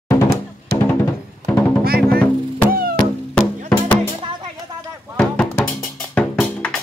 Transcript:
Quay quay. Vỗ tay đi, vỗ tay thôi, vỗ tay thôi. Một.